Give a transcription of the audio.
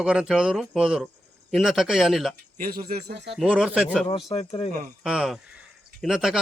ಹೋಗೋರು ಅಂತ ಹೇಳಿದ್ರು, ಹೋದರು. ಇನ್ನ ತಕ ಏನಿಲ್ಲ. 3 ವರ್ಷ ಆಯ್ತು ಸರ್. ವರ್ಷ ಆಯ್ತು. ಹಾಂ, ಇನ್ನ ತಕ.